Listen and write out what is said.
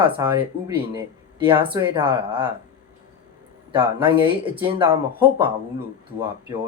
စားတဲ့ဥပဒေနဲ့တရားစွဲထားတာဒါနိုင်ငံရေးအကျဉ်းသားမဟုတ်ပါဘူးလို့သူကပြော။